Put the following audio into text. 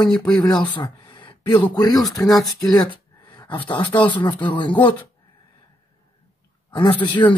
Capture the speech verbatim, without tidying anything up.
Не появлялся. Пил и курил с тринадцати лет. Остался на второй год. Анастасию.